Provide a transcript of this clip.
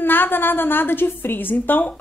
Nada, nada, nada de frizz. Então,